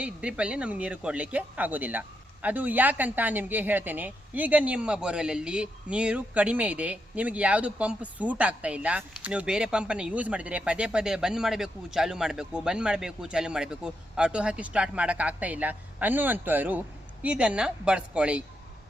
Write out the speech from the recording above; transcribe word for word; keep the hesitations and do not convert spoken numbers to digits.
ಡ್ರಿಪ್ಪಲ್ಲಿ ನಮ್ಗೆ ನೀರು ಕೊಡಲಿಕ್ಕೆ ಆಗೋದಿಲ್ಲ. ಅದು ಯಾಕಂತ ನಿಮಗೆ ಹೇಳ್ತೇನೆ. ಈಗ ನಿಮ್ಮ ಬೋರ್ವೆಲಲ್ಲಿ ನೀರು ಕಡಿಮೆ ಇದೆ, ನಿಮಗೆ ಯಾವುದು ಪಂಪ್ ಸೂಟ್ ಆಗ್ತಾ ಇಲ್ಲ, ನೀವು ಬೇರೆ ಪಂಪನ್ನು ಯೂಸ್ ಮಾಡಿದರೆ ಪದೇ ಪದೇ ಬಂದ್ ಮಾಡಬೇಕು, ಚಾಲು ಮಾಡಬೇಕು, ಬಂದ್ ಮಾಡಬೇಕು, ಚಾಲು ಮಾಡಬೇಕು, ಆಟೋ ಹಾಕಿ ಸ್ಟಾರ್ಟ್ ಮಾಡೋಕ್ಕಾಗ್ತಾ ಇಲ್ಲ ಅನ್ನುವಂಥವ್ರು ಇದನ್ನು ಬಳಸ್ಕೊಳ್ಳಿ.